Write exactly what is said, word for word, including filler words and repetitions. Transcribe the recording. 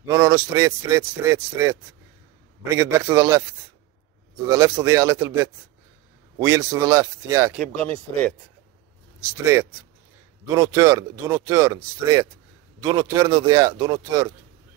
No, no, no, straight, straight, straight, straight. Bring it back to the left. To the left of the a little bit. Wheels to the left. Yeah, keep going straight. Straight. Do not turn. Do not turn. Straight. Do not turn the do not turn.